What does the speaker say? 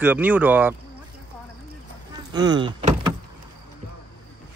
เกือบนิ้วดอก